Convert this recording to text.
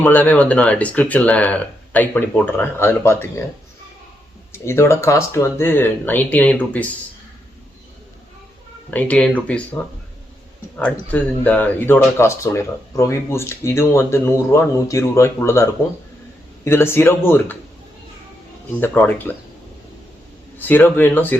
எல்லாமே வந்து நான் டிஸ்கிரிப்ஷனில் டைப் பண்ணி போட்டுறேன், அதில் பார்த்துங்க. இதோட காஸ்ட் வந்து 99 ருபீஸ், 99 ருபீஸ் தான். அடுத்து இந்த இதோட காஸ்ட் சொல்லிடுறேன். ப்ரோவி பூஸ்ட் இதுவும் வந்து 100 ரூபா 120 ரூபாய்க்குள்ளே தான் இருக்கும். இதில் சிரப்பும் இருக்குது. இந்த ப்ராடக்டில் சிரப் வேணும்னா சிரப்.